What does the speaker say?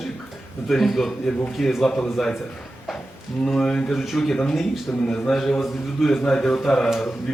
Ну, той анекдот, як вовки злапали зайця. Ну, він каже: "Чуваки, там не їжте мене, знаєш, я вас відведу, я знаю, де отара".